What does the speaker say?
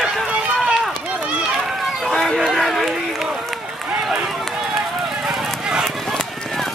¡Vamos, gran amigo!